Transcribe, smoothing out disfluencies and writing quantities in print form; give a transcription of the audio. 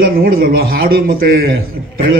ನೋಡಿದ್ರಲ್ವಾ ಹಾಡು ಮತ್ತೆ ಟ್ರೈಲರ್.